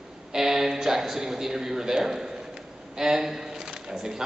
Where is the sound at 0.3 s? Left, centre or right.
Centre.